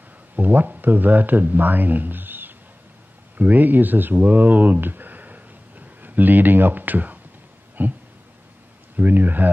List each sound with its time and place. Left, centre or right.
0.4 s speech: right
7.8 s a sound: right
8.9 s speech: right